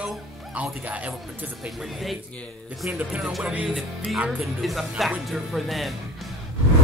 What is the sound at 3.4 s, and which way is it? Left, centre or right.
Speech, right.